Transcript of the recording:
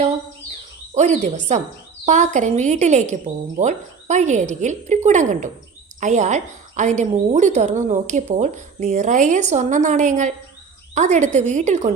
ഒരു ദിവസം പാക്കരൻ വീട്ടിലേക്ക് പോകുമ്പോൾ വഴിയരികിൽ ഒരു കുടം കണ്ടു. അയാൾ അതിന്റെ മൂടി തുറന്നു നോക്കിയപ്പോൾ നിറയെ സ്വർണ്ണ നാണയങ്ങൾ. അതെടുത്ത് വീട്ടിൽ.